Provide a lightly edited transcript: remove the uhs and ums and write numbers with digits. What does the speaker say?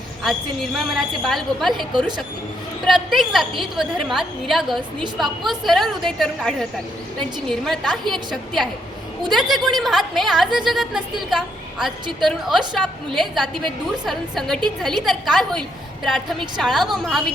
आजचे निर्मळ मनाचे बालगोपाल हे करू शकतील. प्रत्येक जातीत व धर्मात निरागस, निष्पाप व सरळ हृदय तरुण आढळतात. त्यांची निर्मळता ही एक शक्ती आहे. उद्याचे कोणी महात्मे आज या जगात नसतील का? आजची तरुण अश्राप मुले जातीभेद दूर सारून संघटित झाली तर काय होईल? प्राथमिक शाळा व महाविद्यालय.